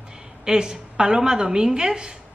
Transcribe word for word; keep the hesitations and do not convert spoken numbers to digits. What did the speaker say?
Es Paloma Domínguez.